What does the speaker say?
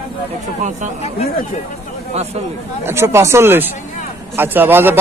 145। আচ্ছা, বাজার।